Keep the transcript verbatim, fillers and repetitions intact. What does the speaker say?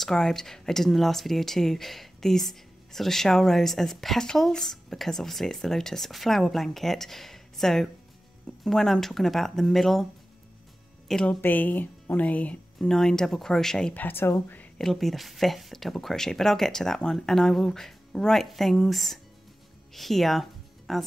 Described, I did in the last video too, these sort of shell rows as petals, because obviously it's the lotus flower blanket. So when I'm talking about the middle, it'll be on a nine double crochet petal, it'll be the fifth double crochet, but I'll get to that one, and I will write things here as